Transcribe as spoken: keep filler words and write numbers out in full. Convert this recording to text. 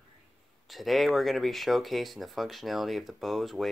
Today we're going to be showcasing the functionality of the Bose Wave.